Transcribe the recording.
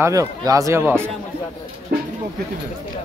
Gap yo'q, gaziga bosing.